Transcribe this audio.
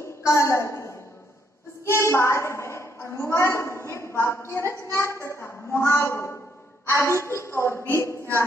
कहलाती है। उसके बाद है अनुवाद में वाक्य रचना तथा मुहावरों आदि की ओर भी ध्यान।